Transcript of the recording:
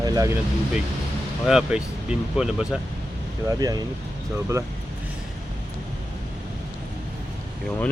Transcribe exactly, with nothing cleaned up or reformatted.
Lagi ng tubig. O kaya face beam po nabasa. Grabe ang init. Sobra. Yung ano.